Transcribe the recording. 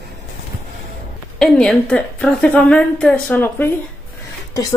E niente, praticamente sono qui che sto.